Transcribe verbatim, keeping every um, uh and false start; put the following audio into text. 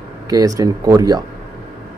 Cast in Korea.